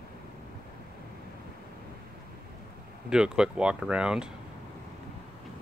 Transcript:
Do a quick walk around.